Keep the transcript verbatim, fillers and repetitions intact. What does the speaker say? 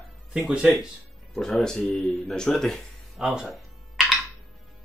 cinco y seis. Pues a ver si no hay suerte. Vamos a ver.